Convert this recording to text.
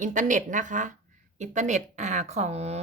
อินเทอร์เน็ตนะคะ อินเทอร์เน็ตของ